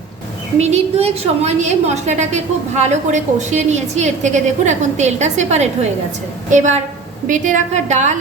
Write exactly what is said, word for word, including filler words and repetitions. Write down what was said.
Minute দুয়েক সময় নিয়ে মশলাটাকে খুব ভালো করে কষিয়ে নিয়েছি। এর থেকে দেখুন এখন তেলটা সেপারেট হয়ে গেছে। এবার বেটে রাখা ডাল।